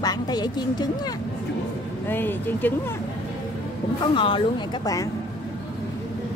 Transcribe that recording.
Bạn ta dễ chiên trứng á. Đây, chiên trứng á. Cũng có ngò luôn nha các bạn.